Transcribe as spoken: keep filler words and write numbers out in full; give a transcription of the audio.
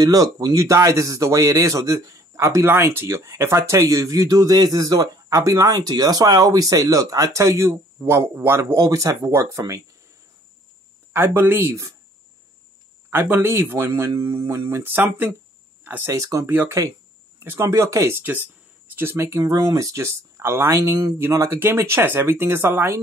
Look, when you die, this is the way it is, or this, I'll be lying to you. If I tell you, if you do this, this is the way, I'll be lying to you. That's why I always say, look, I tell you what, what always have worked for me. I believe. I believe when, when, when, when something, I say it's gonna be okay. It's gonna be okay. It's just, it's just making room. It's just aligning, you know, like a game of chess. Everything is aligning.